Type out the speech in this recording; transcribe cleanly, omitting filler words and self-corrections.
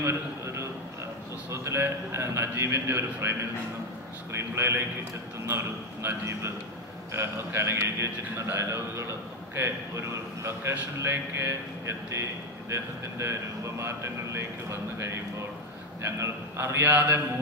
ഒരു പുസ്തകത്തിലെ നജീബിന്റെ ഒരു ഫ്രെയിമിൽ നിന്നും സ്ക്രീൻ പ്ലേയിലേക്ക് എത്തുന്ന ഒരു നജീബ് ഒക്കെ അല്ലെങ്കിൽ എഴുതി വെച്ചിരിക്കുന്ന ഡയലോഗുകൾ ഒക്കെ ഒരു ലൊക്കേഷനിലേക്ക് എത്തി ഇദ്ദേഹത്തിന്റെ രൂപമാറ്റങ്ങളിലേക്ക് വന്നു കഴിയുമ്പോൾ ഞങ്ങൾ അറിയാതെ.